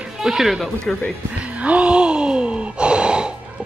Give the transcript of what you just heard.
Look at her though, look at her face. Oh.